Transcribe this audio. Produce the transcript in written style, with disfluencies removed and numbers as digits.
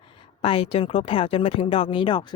ไปจนครบแถวจนมาถึงดอกนี้ดอก